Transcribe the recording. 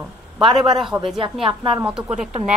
বারে বারে হবে যে আপনি আপনার মতো করে একটা।